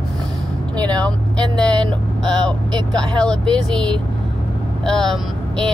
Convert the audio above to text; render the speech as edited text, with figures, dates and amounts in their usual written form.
You know, and then it got hella busy.